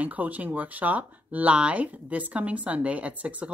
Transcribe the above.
Coaching workshop live this coming Sunday at 6 o'clock.